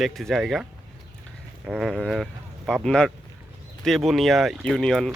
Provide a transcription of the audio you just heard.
একটি জায়গা, পাবনার টেবুনিয়া ইউনিয়ন।